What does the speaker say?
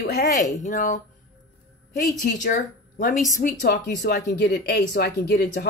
Hey, you know, hey teacher, let me sweet talk you so I can get an A, so I can get into